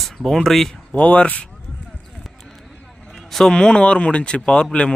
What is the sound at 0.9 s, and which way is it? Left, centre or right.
Speech, left.